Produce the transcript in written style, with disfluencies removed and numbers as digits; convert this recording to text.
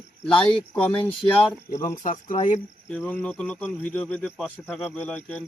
Like, comment, share এবং subscribe. এবং নতুন নতুন ভিডিও পেতে পাশে থাকা বেল আইকন।